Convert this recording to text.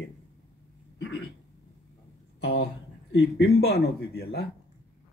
ಈ ಬಿಂಬ ಅನ್ನೋದಿದೆಯಲ್ಲ.